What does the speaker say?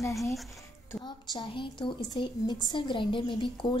है। तो आप चाहें तो इसे मिक्सर ग्राइंडर में भी कोर्स।